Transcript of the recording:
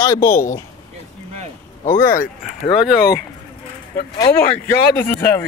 Bowl. Yes, you may. All right, here I go. Oh my God, this is heavy.